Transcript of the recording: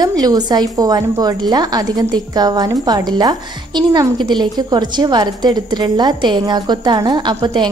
ലൂസായി പോവാനും പാടില്ല, അധികം തിക്കാവാനും പാടില്ല. ഇനി നമുക്കിതിലേക്ക് കുറച്ച് വറുത്തെടുത്തിട്ടുള്ള തേങ്ങാക്കൊത്താണ്. അപ്പോൾ